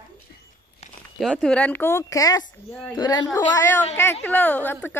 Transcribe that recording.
Yo durenku, guys. Durenku wae oke iki lho.